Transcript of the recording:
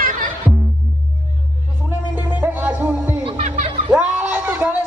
Susune minti-minti. Asunti. Ya lah itu gale.